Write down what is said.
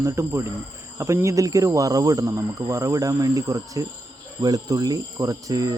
എന്നിട്ടും പൊടിഞ്ഞു. അപ്പം ഇനി ഇതിലേക്കൊരു വറവിടണം. നമുക്ക് വറവിടാൻ വേണ്ടി കുറച്ച് വെളുത്തുള്ളി, കുറച്ച്